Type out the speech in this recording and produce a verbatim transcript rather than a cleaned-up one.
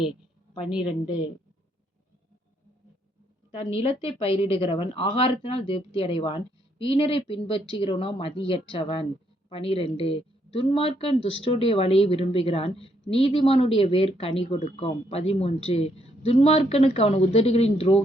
பன்னிரண்டு. தன் நிலத்தை பயிரிடுகிறவன் ஆகாரத்தினால் திருப்தி அடைவான், வீணரை பின்பற்றுகிறவனோ மதியற்றவன். பனிரெண்டு. துன்மார்க்கன் துஷ்டருடைய வழியை விரும்புகிறான், நீதிமானுடைய வேர் கனி கொடுக்கும். பதிமூன்று. துன்மார்க்கனுக்கு அவன் உதடுகளின் துரோகம்.